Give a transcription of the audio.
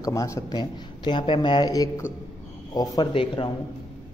कमा सकते हैं। तो यहाँ पे मैं एक ऑफ़र देख रहा हूँ।